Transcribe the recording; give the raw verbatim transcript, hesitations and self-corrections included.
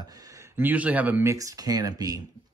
And usually have a mixed canopy.